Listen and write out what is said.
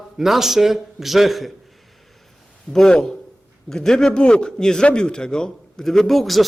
Nasze grzechy. Bo gdyby Bóg nie zrobił tego, gdyby Bóg